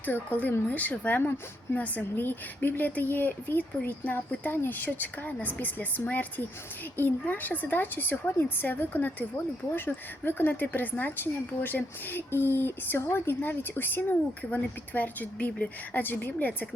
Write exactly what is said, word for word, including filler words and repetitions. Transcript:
Коли ми живемо на землі. Біблія дає відповідь на питання, що чекає нас після смерті. І наша задача сьогодні — це виконати волю Божу, виконати призначення Боже. І сьогодні навіть усі науки, вони підтверджують Біблію, адже Біблія — це